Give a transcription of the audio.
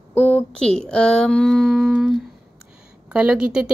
Okey, kalau kita